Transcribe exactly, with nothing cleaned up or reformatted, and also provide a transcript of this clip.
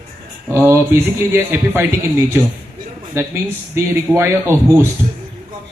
Uh, basically, they are epiphytic in nature. That means they require a host.